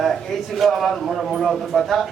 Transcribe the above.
এই ছিল আমার মূলত কথা।